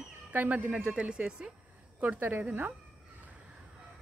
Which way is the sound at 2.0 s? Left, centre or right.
Right.